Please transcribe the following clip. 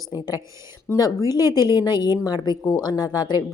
ಸ್ನೇಹಿತರೆ. ಇನ್ನು ವೀಳ್ಯದೆಲೆಯನ್ನು ಏನು ಮಾಡಬೇಕು ಅನ್ನೋದಾದರೆ,